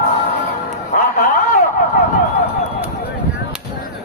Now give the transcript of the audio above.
ఆహా!